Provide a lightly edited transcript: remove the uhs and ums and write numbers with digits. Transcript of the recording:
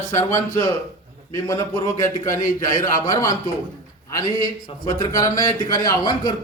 सर्वांचं मी मनपूर्वक या ठिकाणी जाहीर आभार मानतो आणि पत्रकारांना या ठिकाणी आवाहन करतो.